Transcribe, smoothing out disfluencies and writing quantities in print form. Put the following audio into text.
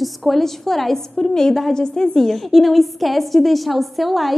Escolha de florais por meio da radiestesia. E não esquece de deixar o seu like.